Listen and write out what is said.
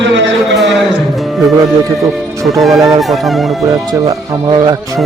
এগুলো দেখে তো ছোটোবেলাকার কথা মনে পড়ে যাচ্ছে, বা আমরাও এক সময়।